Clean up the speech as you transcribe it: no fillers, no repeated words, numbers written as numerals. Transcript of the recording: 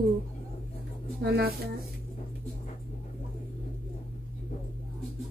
No, not that.